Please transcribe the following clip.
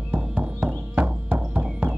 (no speech)